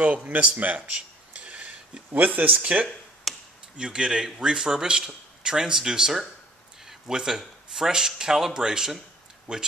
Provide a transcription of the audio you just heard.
Mismatch. With this kit, you get a refurbished transducer with a fresh calibration, which